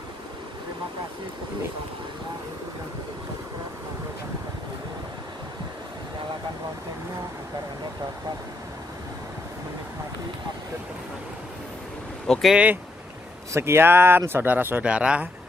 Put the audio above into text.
Terima kasih Ini. Kebersamaannya untuk yang belum subscribe, monggo subscribe dulu. Nyalakan loncengnya agar Anda dapat menikmati update terbaru. Oke, sekian saudara-saudara.